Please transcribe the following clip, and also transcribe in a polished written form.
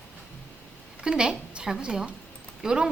근데 잘 보세요. 요런.